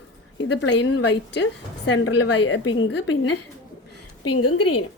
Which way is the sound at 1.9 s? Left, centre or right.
Left.